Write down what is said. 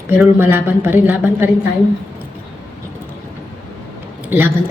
Pero lumalaban pa rin, laban pa rin tayo. Laban.